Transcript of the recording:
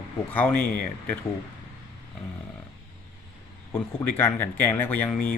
พวกเขานี่จะถูก คนคุกด้วยการกลั่นแกล้งและก็ยังมี